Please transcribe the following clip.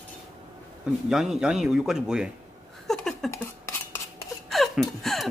아니, 양이 여기까지 뭐해?